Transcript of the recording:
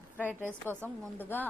Fried rice కోసం ముందుగా.